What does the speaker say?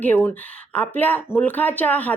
घेऊन आपल्या मुलखाच्या.